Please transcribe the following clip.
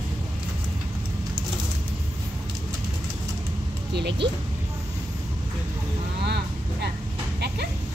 Okey, lagi. Ha, dah. Dah ke?